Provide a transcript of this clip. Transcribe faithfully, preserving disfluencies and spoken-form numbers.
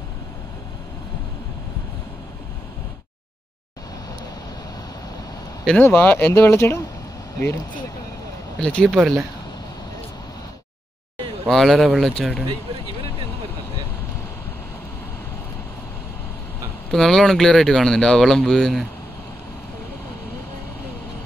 എന്നത് വാ എന്ത് വെള്ളച്ചാട്ടം? വീട് അല്ല, ചീപ്പാറില്ല, വളരെ വെള്ളച്ചാട്ടം. ഇപ്പൊ നല്ലോണം ക്ലിയർ ആയിട്ട് കാണുന്നുണ്ട് ആ വെള്ളം വീഴുന്ന.